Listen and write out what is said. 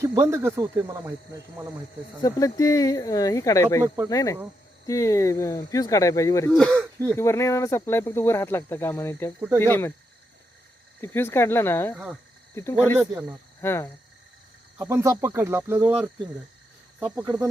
ही बंद कसं होतंय मला माहित नाही, तुम्हाला माहित आहे, सांगा. सप्लाय ते हे काढायला पाहिजे. नाही नाही, ती फ्यूज काढायला पाहिजे वरची. ती वरनं येणारा सप्लाय फक्त वर हात लागतं कामा नाही त्या कुठं? तिन्हीमध्ये. ती फ्यूज काढला ना, तिथून खाली वरल्यात येणार. हा. आपण साप पकडला, आपल्याजवळ अर्थिंग आहे, साप पकडताना.